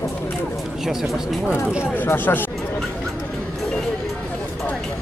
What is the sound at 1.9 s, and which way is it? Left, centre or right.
Speech, left.